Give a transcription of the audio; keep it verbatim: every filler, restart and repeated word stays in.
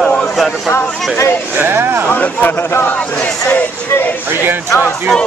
I was glad to participate. Yeah. Are you gonna try to do?